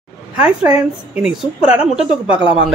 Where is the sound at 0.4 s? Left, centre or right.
Centre.